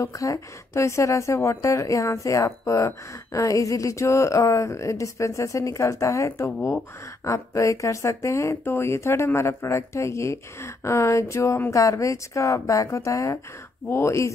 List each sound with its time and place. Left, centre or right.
0.0 s speech: left